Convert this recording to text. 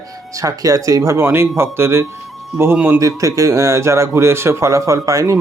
সাক্ষী আছে। এইভাবে অনেক ভক্তদের বহু মন্দির থেকে যারা ঘুরে এসে ফলাফল পায়নি,